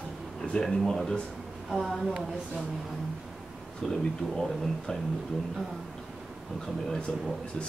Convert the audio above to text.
Is there any more others? No, that's the only one. So that we do all at one time, don't come back as a.